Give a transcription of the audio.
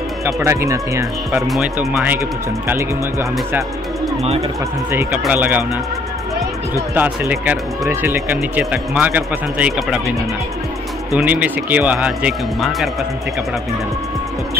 कपड़ा किनती हैं, पर मैं तो माँ के पूछन काले कि मैं को हमेशा माँ कर पसंद से ही कपड़ा लगावना, जूता से लेकर ऊपर से लेकर नीचे तक माँ कर पसंद से ही कपड़ा पहनना। तो उन्हीं में से के वहा जे कि माँ कर पसंद से कपड़ा पहनना। तो।